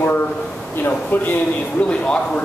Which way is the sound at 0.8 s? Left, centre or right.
Left.